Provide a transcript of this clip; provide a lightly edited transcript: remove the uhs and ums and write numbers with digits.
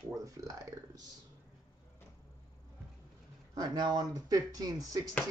For the Flyers. All right, now on to the 15-16.